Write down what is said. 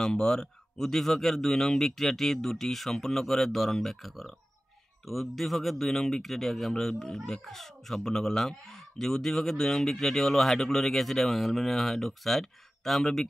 নম্বর, উদ্দীপকের 2 নং বিক্রিয়াটি দুটি সম্পূর্ণ করে ধরন ব্যাখ্যা করো। তো উদ্দীপকের 2 নং বিক্রিয়াটি আগে আমরা ব্যাখ্যা সম্পূর্ণ করলাম যে উদ্দীপকের 2 নং বিক্রিয়াটি হলো হাইড্রোক্লোরিক অ্যাসিড এবং অ্যালুমিনিয়াম হাইড্রোক্সাইড। তা আমরা